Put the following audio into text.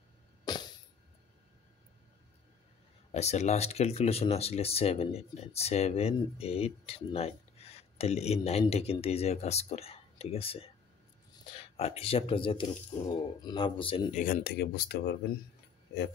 আচ্ছা, last calculation আসলে 7 8 9, 7 8 9। তাহলে এই 9টা কিন্তু এই জায়গায় কাজ করে, ঠিক আছে। আর হিসাবটা যতটুকু না বুঝেন এখান থেকে বুঝতে পারবেন।